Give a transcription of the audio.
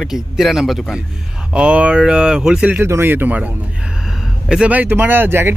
की 13 नंबर दुकान। और होलसेल रिटेल दोनों ही है तुम्हारा। ऐसे भाई तुम्हारा जैकेट।